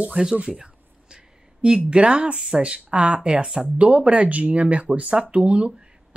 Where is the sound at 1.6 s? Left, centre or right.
Right.